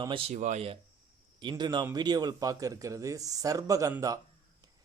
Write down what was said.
நம சிவாய. இன்று நாம் வீடியோவில் பார்க்க இருக்கிறது சர்பகந்தா.